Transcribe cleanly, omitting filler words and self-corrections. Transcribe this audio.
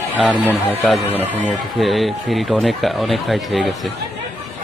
আর মনে হয় কাজ হবে না, সম্ভবত ফেরিটা অনেক অনেক হাইট হয়ে গেছে।